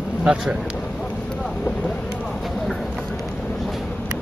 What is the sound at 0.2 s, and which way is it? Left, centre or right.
Speech, centre.